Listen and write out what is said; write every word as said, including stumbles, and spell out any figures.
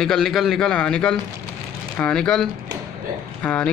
निकल निकल निकल, हाँ निकल, हाँ निकल, हाँ।